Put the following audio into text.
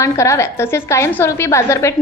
कराव्यात, तसेच कायमस्वरूपी बाजारपेठ.